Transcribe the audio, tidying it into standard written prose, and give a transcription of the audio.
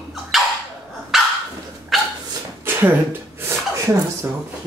Good. You're so cute.